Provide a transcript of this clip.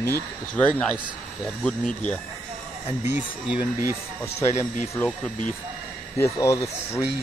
Meat is very nice. They have good meat here. And beef, even beef, Australian beef, local beef. Here's all the free.